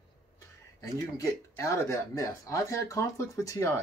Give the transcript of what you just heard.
And you can get out of that mess. I've had conflicts with TI.